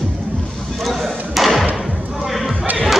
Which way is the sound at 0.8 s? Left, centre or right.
Centre.